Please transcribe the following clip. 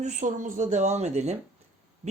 Sorumuzla devam edelim.